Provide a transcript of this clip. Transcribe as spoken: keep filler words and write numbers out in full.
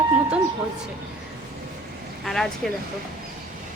মতন হয়েছে। আর আজকে দেখো।